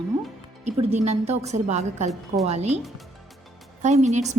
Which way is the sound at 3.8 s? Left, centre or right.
Right.